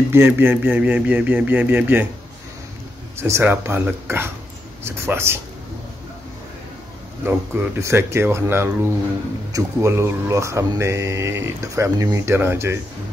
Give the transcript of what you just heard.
Bien, bien, bien, bien, bien, bien, bien, bien, bien. Ce ne sera pas le cas cette fois-ci. Donc du fekkee wax naa lu jug wala loo xam ne dafay am ni muy déranger.